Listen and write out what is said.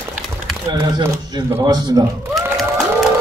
네, 안녕하세요. 주진입니다. 반갑습니다.